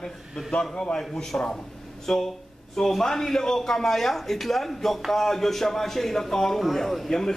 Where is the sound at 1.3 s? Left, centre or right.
Left.